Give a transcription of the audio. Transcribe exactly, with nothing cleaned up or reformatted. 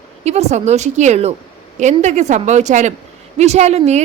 ഇവർ സന്തോഷിക്കുകയുള്ളൂ. എന്തൊക്കെ സംഭവിച്ചാലും വിശാലം.